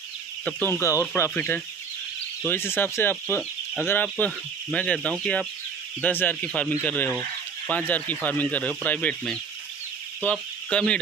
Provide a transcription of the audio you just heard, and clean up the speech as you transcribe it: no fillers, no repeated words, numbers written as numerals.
तब तो उनका और प्रॉफिट है। तो इस हिसाब से आप, अगर आप, मैं कहता हूँ कि आप 10,000 की फार्मिंग कर रहे हो, 5,000 की फार्मिंग कर रहे हो प्राइवेट में, तो आप कम ही।